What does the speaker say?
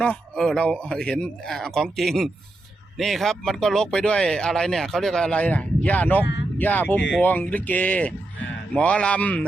เนาะเออเราเห็นของจริง นี่ครับ มันก็รกไปด้วยอะไรเนี่ยเขาเรียกอะไรนะหญ้านกหญ้าพุ่มพวงลิเก หมอลำ